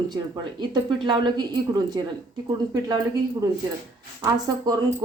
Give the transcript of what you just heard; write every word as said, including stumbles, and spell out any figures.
Chiral पडेल. इथं पीठ लावलं की इकडून चिरल, तिकडून पीठ लावलं की इकडून चिरल, असं करून.